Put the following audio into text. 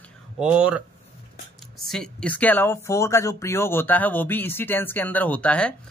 और इसके अलावा फॉर का जो प्रयोग होता है वो भी इसी टेंस के अंदर होता है।